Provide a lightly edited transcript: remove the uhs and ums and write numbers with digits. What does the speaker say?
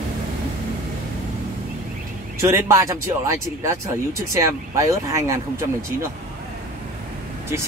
Chưa đến 300 triệu là anh chị đã sở hữu chiếc xe Vios 2009 rồi. Chiếc xe.